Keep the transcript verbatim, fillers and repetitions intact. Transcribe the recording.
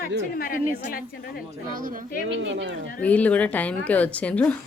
వీళ్ళు కూడా టైంకే వచ్చిండ్రు.